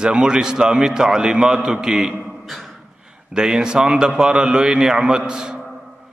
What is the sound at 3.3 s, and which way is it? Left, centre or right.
A man's voice, centre.